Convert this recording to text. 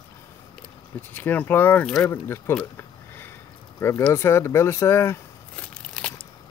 Get your skinning pliers and grab it and just pull it. Grab the other side, the belly side.